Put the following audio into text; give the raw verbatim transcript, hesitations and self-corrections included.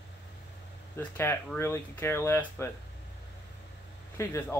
This cat really could care less, but she's just old.